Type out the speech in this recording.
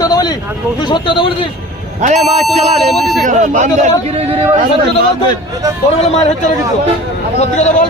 কথা বলি, তুই সত্যি কথা বলেছিস? আরে মাছ চালান। সত্যি কথা বল তুই। তোর বলে মায়ের হচ্ছে না কিছু। সত্যি কথা বল।